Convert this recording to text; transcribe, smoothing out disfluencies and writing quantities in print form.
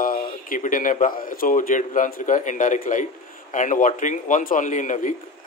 Keep it in a so jade plants require indirect light and watering once only in a week.